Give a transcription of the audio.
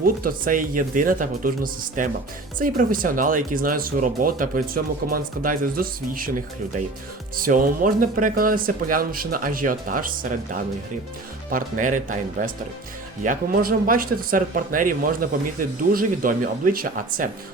То це є єдина та потужна система. Це і професіонали, які знають свою роботу, а при цьому команда складається з досвідчених людей. В цьому можна переконатися, поглянувши на ажіотаж серед даної гри. Партнери та інвестори. Як ми можемо бачити, то серед партнерів можна помітити дуже відомі обличчя, а це